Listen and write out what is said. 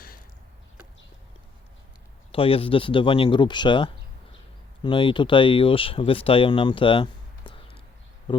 To jest zdecydowanie grubsze. No i tutaj już wystają nam te.